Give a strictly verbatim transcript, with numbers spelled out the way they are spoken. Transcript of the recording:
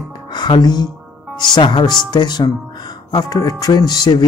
Halisahar station after a train service.